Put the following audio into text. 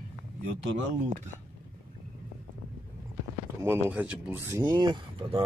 E eu tô na luta. Tomando um Red Bullzinho pra dar uma